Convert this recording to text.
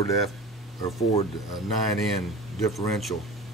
Ford 9N differential.